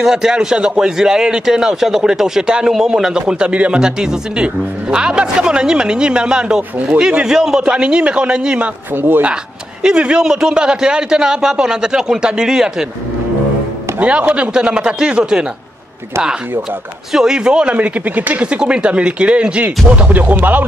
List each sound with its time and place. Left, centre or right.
0.0 s a man's voice: centre
8.9 s speech: right
9.8 s a man's voice: centre
13.9 s a man's voice: centre
17.1 s speech: centre; by 20.6 s right